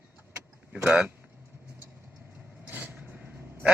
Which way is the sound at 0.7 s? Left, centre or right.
Centre.